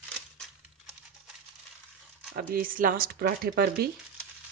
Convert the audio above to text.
अब ये इस लास्ट पराठे पर भी।